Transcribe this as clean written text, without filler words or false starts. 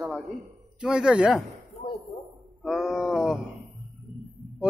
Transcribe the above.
Lagi. Cuma itu aja. Cuma itu. Oh.